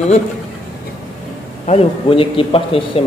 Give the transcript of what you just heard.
Aduh, bunyi kipas nih.